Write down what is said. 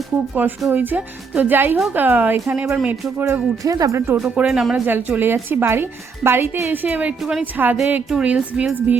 খুব কষ্ট হয়েছে। তো যাই হোক, এখানে এবার মেট্রো করে উঠে তারপরে টোটো করে আমরা চলে যাচ্ছি বাড়ি। বাড়িতে এসে এবার একটুখানি ছাদে একটু রিলস ফিলস।